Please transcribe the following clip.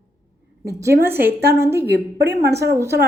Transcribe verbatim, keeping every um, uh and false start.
நிச்சயமாக சைத்தான் வந்து எப்படியும் மனசில் ஊசல்.